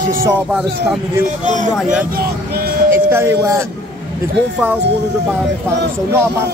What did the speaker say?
You saw by the stand review from Ryan, it's very wet. There's 1,100 Barbie fans, so not a bad